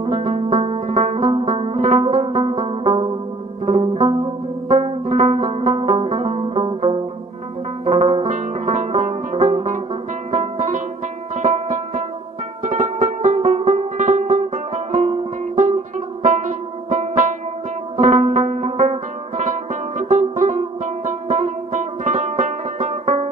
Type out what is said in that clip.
(no speech)